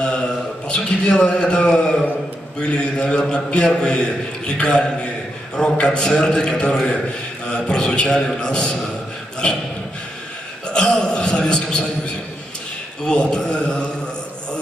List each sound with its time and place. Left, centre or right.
0.7 s a man's voice: left
10.7 s a sound: centre
13.0 s a man's voice: centre